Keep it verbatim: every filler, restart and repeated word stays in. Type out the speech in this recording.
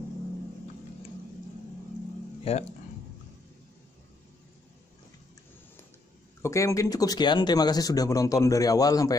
Ya. Oke, mungkin cukup sekian. Terima kasih sudah menonton dari awal sampai